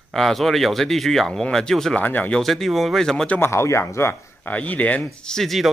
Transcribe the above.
啊，所以呢，有些地区养蜂呢就是难养，有些地方为什么这么好养是吧？啊，一年四季都。